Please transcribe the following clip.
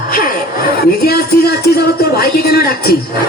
হ্যাঁ। নিজে আসছিস আসছিস, আবার তোর ভাইকে কেন ডাকছিস?